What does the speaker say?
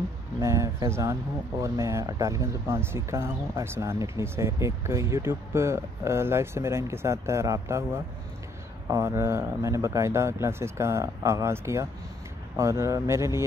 मैं फ़ैज़ान हूँ और मैं इटालियन ज़बान सीख रहा हूँ अरसलान इटली से। एक यूट्यूब लाइव से मेरा इनके साथ राब्ता हुआ और मैंने बाकायदा क्लासेस का आगाज़ किया और मेरे लिए।